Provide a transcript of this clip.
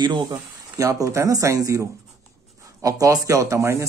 होगा, यहाँ पे होता है ना साइन 0, और कॉस क्या होता है?